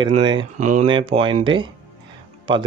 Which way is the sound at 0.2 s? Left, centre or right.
Centre.